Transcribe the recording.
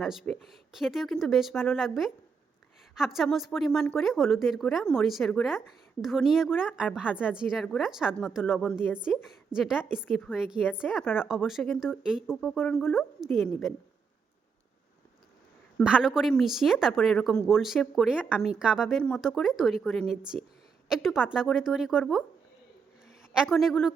আসবে, খেতেও কিন্তু বেশ ভালো লাগবে। হাফ চামচ পরিমাণ করে হলুদের গুঁড়া, মরিচের গুঁড়া, ধনিয়া গুঁড়া আর ভাজা জিরার গুঁড়া, স্বাদ মতো লবণ দিয়েছি, যেটা স্কিপ হয়ে গিয়েছে। আপনারা অবশ্যই কিন্তু এই উপকরণগুলো দিয়ে নেবেন। ভালো করে মিশিয়ে তারপরে এরকম গোল শেপ করে আমি কাবাবের মতো করে তৈরি করে নিচ্ছি। একটু পাতলা করে তৈরি করব। এখন এগুলো।